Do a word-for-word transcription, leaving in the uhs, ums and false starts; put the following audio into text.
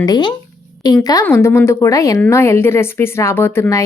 ఇంకా ముందు ముందు కూడా ఎన్నో హెల్దీ రెసిపీస్ రాబోతున్నాయి.